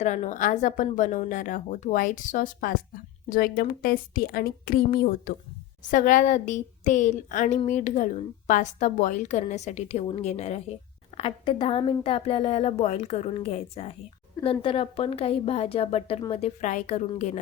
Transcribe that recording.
मित्रांनो, आज आपण बनवणार आहोत white sauce pasta, जो एकदम टेस्टी आणि क्रीमी होतो. सगळ्यात आधी तेल आणि मीठ घालून पास्ता बॉईल करण्यासाठी ठेवून घेणार आहे. 8 ते 10 मिनटं आपल्याला याला बॉईल करून घ्यायचं आहे. नंतर आपण काही भाज्या बटरमध्ये फ्राय करून घेणार.